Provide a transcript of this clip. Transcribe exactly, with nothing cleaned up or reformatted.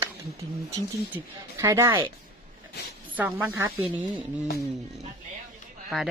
จริงจริงจริงจริงใครได้ ซองบ้างคะปีนี้นี่ ปลา